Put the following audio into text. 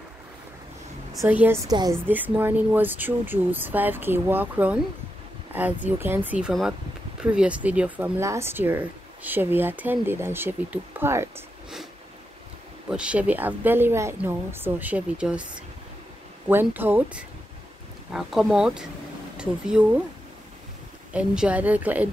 So yes guys, this morning was Chuju's 5K walk run. As you can see from a previous video from last year, Chevy attended and Chevy took part. But Chevy have belly right now, so Chevy just went out or come out to view, enjoy the little.